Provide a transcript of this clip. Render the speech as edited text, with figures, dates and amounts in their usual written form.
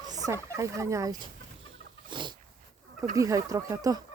Все, хай ганяють. Побігають трохи, а то.